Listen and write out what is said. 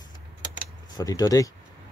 Fuddy duddy.